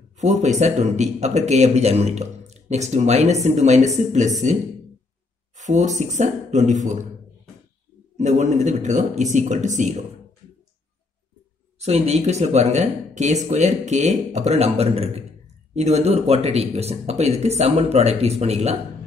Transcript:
4 5 are 20. அப்புறம் K அப்படி join பண்ணிட்டோம். Next minus into minus plus 4 6 are 24. இந்த ஒன்றுங்கிறது விட்டுறதும் is equal to 0. So இந்த ஈக்குவேஷனில் பாருங்கள், K square K அப்புறம் நம்பர்னு இருக்குது. இது வந்து ஒரு குவாட்ரேட்டிக் ஈக்குவேஷன். அப்போ இதுக்கு some and product use பண்ணிக்கலாம்.